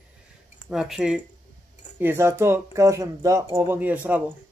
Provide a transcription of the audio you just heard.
Znači, i zato kažem da ovo nije zdravo.